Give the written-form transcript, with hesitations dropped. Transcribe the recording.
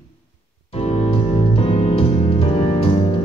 (no speech)